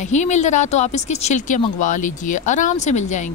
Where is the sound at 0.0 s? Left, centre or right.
Left.